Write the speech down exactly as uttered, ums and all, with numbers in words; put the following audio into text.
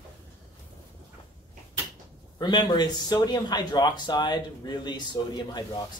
Remember, is sodium hydroxide really sodium hydroxide?